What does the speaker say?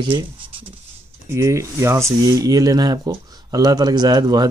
देखिए ये यहाँ से ये लेना है आपको। अल्लाह ताला की ज़ात वाहिद।